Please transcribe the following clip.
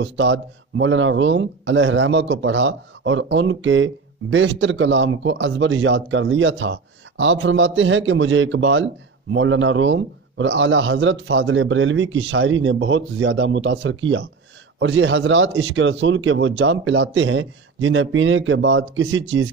उस्ताद मौलाना room अलैहि रहमा को पढ़ा और उनके बेशतर कलाम को अज़बर याद कर लिया था। आप फरमाते हैं कि मुझे इकबाल, मौलाना रूम और आला हज़रत फ़ाज़िल बरेलवी की शायरी ने बहुत ज़्यादा मुतासर किया और ये हज़रात इश्क रसूल के वो जाम पिलाते हैं जिन्हें पीने के बाद किसी चीज़।